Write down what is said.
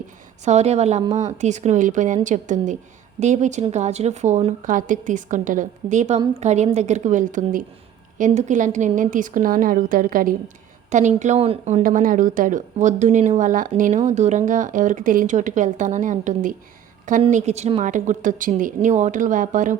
శౌర్య వాళ్ళ అమ్మ తీసుకుని వెళ్ళిపోయిందని చెప్తుంది. దీప ఇచ్చిన గాజులు ఫోన్ కార్తీక్ తీసుకుంటాడు. దీపం కడియం దగ్గరికి వెళ్తుంది. ఎందుకు ఇలాంటి నిర్ణయం తీసుకున్నావని అడుగుతాడు కడియం. తన ఇంట్లో ఉండమని అడుగుతాడు. వద్దు, నేను దూరంగా ఎవరికి తెలియని చోటుకు వెళ్తానని అంటుంది. కానీ నీకు ఇచ్చిన మాట గుర్తొచ్చింది. నీ హోటల్ వ్యాపారం.